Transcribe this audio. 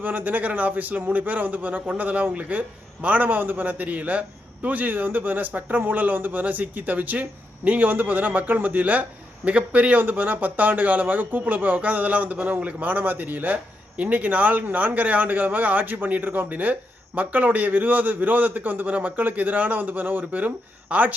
தினகரன் ஆஃபீஸில் 3 பேரை வந்து பார்த்தீங்கன்னா கொன்னதெல்லாம் உங்களுக்கு மானமாக வந்து பார்த்தீங்கன்னா தெரியல. 2G வந்து பார்த்தீங்கன்னா ஸ்பெக்ட்ரம் ஊழலில் வந்து பார்த்தீங்கன்னா சிக்கி தவிச்சு நீங்கள் வந்து பார்த்தீங்கன்னா மக்கள் மத்தியில் மிகப்பெரிய வந்து பார்த்தீங்கன்னா 10 ஆண்டு காலமாக கூப்பில் போய் உட்காந்ததெல்லாம் வந்து பார்த்தீங்கன்னா உங்களுக்கு மானமாக தெரியல. இன்னைக்கு 4.5 ஆண்டு காலமாக ஆட்சி பண்ணிட்டு இருக்கோம் அப்படின்னு மக்களுடைய விரோதத்துக்கு வந்து பார்த்தீங்கன்னா மக்களுக்கு எதிரான வந்து பார்த்தீங்கன்னா ஒரு பெரும் ஆட்சி.